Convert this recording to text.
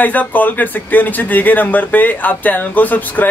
Guys आप call कर सकते हो नीचे दिए गए नंबर पे। आप चैनल को सब्सक्राइब।